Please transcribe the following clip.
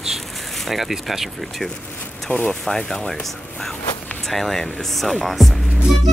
I got these passion fruit too. Total of $5. Wow. Thailand is so awesome.